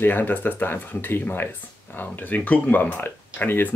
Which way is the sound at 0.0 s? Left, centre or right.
Left.